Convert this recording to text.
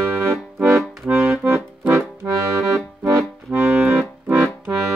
(no speech)